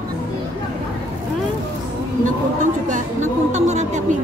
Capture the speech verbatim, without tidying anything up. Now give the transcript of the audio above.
Nang Kuntong juga, nang Kuntong ora tiap minggu.